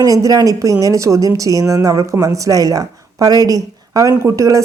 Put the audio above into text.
അവൻ എന്തിനാണ് ഇപ്പോൾ ഇങ്ങനെ ചോദ്യം ചെയ്യുന്നതെന്ന് അവൾക്ക് മനസ്സിലായില്ല. പറയടി, അവൻ കുട്ടികളെ.